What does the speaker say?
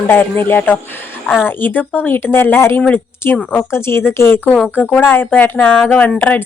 ഉണ്ടായിരുന്നില്ല കേട്ടോ. ഇതിപ്പോൾ വീട്ടിൽ നിന്ന് എല്ലാവരെയും വിളിക്കും ഒക്കെ ചെയ്ത് കേക്കും ഒക്കെ കൂടെ ആയപ്പോൾ ഏട്ടൻ ആകെ വണ്ടറടിച്ച്.